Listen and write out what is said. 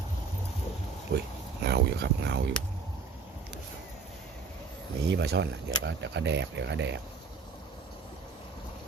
อุ้ยเงาอยู่ครับเงาอยู่ มีปลาช่อนนะเดี๋ยวก็แดกเดี๋ยวก็แดก